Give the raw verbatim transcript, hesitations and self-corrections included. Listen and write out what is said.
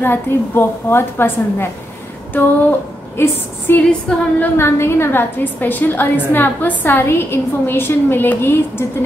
नवरात्रि बहुत पसंद है, तो इस सीरीज को हम लोग नाम देंगे नवरात्रि स्पेशल और इसमें आपको सारी इंफॉर्मेशन मिलेगी जितने।